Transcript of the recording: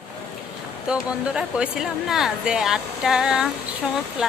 তো বন্ধুরা, কইছিলাম না যে 8টার সময়।